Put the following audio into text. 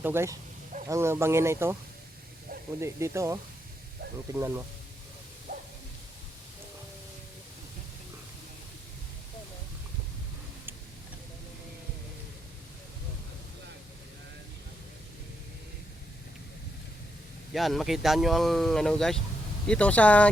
Ito guys, ang bangin na ito. Dito oh. Tingnan mo. Yan, makita nyo ang ano guys. Dito sa